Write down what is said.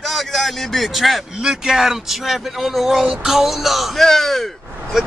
Dog is out in this bitch trapping. Look at him trapping on the wrong corner. No. But